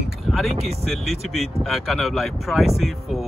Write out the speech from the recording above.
I think it's a little bit kind of like pricey for